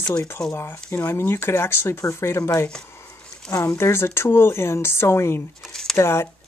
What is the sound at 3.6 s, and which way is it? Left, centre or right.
Speech, left.